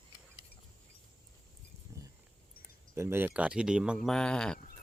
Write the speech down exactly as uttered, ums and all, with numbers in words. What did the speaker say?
เป็นบรรยากาศที่ดีมากๆ